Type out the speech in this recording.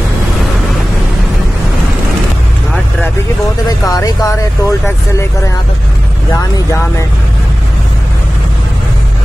हाँ ट्रैफिक ही बहुत है भाई, कार ही कार है, टोल टैक्स से लेकर यहाँ तक जाम ही जाम है।